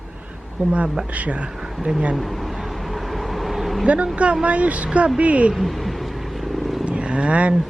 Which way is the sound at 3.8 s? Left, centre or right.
Right.